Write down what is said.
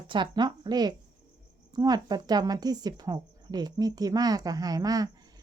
ชัดๆเนาะเลข งวดประจำวันที่16เลขมีที่มากับหายมา